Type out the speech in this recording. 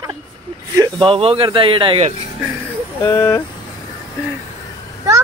भाऊ भाऊ करता है ये टाइगर.